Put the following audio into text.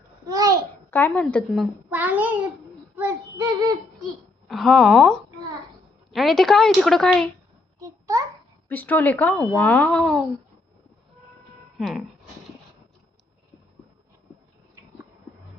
नाही. काय म्हणतात मग? पाणी. हा, आणि ते काय आहे तिकडं? काय आहे? तिथं. पिस्टोल आहे का? वाव. हम्म.